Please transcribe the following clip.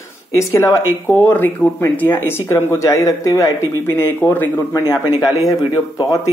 इसके अलावा एक और रिक्रूटमेंट, जी हाँ, इसी क्रम को जारी रखते हुए आईटीबीपी ने एक और रिक्रूटमेंट यहाँ पे निकाली है। वीडियो बहुत ही